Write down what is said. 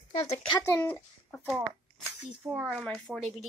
I have the Captain for C4 on my 4 DVD.